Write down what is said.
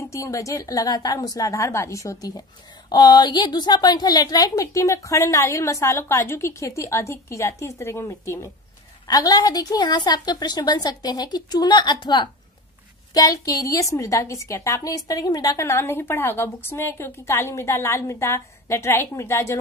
3 बजे लगातार मूसलाधार बारिश होती है। और ये दूसरा पॉइंट है, लेटराइट मिट्टी में खड़, नारियल, मसालों, काजू की खेती अधिक की जाती है इस तरह की मिट्टी में। अगला है, देखिए यहाँ से आपके प्रश्न बन सकते हैं कि चूना अथवा कैलकेरियस मृदा किसे कहते हैं। आपने इस तरह की मृदा का नाम नहीं पढ़ा होगा बुक्स में, क्योंकि काली मृदा, लाल मृदा, लेटराइट मृदा,